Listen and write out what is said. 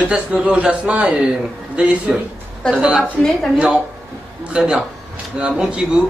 Je teste le riz au jasmin et délicieux. Pas trop parfumé, t'aimes bien? Non, très bien. Ça donne un bon petit goût.